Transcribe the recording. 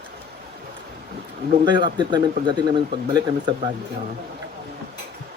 Bongga yung update namin pagdating namin, pagbalik namin sa Baguio.